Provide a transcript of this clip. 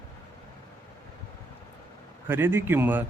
खरेदी किंमत.